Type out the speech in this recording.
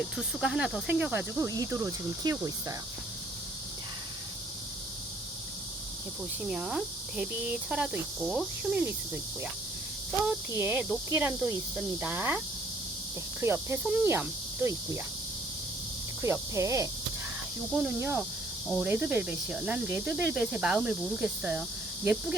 두수가 하나 더 생겨가지고 2두로 지금 키우고 있어요. 자, 이렇게 보시면 데비 철화도 있고 휴밀리스도 있고요. 저 뒤에 녹기란도 있습니다. 네, 그 옆에 솜니엄도 있고요. 그 옆에 자, 요거는요, 레드벨벳이요. 난 레드벨벳의 마음을 모르겠어요. 예쁘게.